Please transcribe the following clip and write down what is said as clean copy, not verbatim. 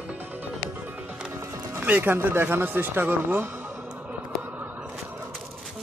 আমি এখান থেকে দেখানোর চেষ্টা করব।